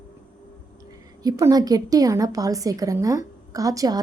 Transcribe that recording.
இப்போ நான் கெட்டியான பால் சேர்க்குறேங்க. காய்ச்சி.